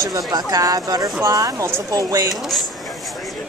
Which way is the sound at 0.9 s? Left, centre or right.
Right.